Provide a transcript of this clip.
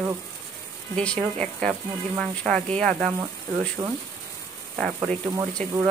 হোক দেশে হোক, এক কাপ মুরগির মাংস আগে আদা রসুন, তারপরে একটু মরিচের গুঁড়ো।